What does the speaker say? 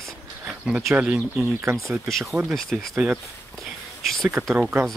В начале и конце пешеходности стоят часы, которые указывают.